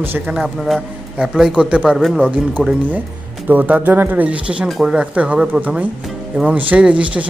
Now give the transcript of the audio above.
সেখানে আপনারা অ্যাপ্লাই করতে পারবেন লগ ইন করে নিয়ে। তো তার জন্য একটা রেজিস্ট্রেশন করে রাখতে হবে প্রথমেই, এবং সেই রেজিস্ট্রেশন।